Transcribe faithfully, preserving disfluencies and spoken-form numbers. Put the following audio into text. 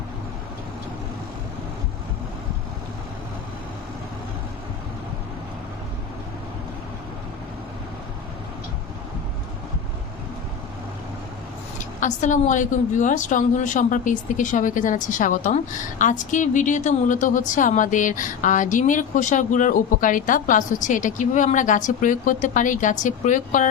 আসসালামু আলাইকুম ভিউয়ার্স, রংধনু সম্ভার পেজ থেকে সবাইকে জানাচ্ছি স্বাগতম। আজকের ভিডিওতে মূলত হচ্ছে আমাদের ডিমের খোসার গুঁড়ার উপকারিতা, প্লাস হচ্ছে এটা কিভাবে আমরা গাছে প্রয়োগ করতে পারি, গাছে প্রয়োগ করার।